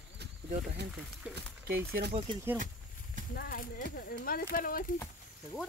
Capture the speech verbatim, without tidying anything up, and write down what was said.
De otra gente. Sí. ¿Qué hicieron pues? ¿Qué dijeron? Nada, eso, más después lo voy a decir. ¿Seguro?